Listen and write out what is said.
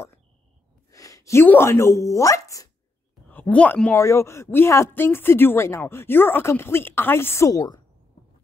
You wanna know what? What, Mario? We have things to do right now. You're a complete eyesore.